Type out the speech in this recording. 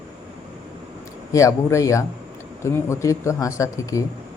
হে আবু হুরাইরা, তুমি অতিরিক্ত হাসা থেকে।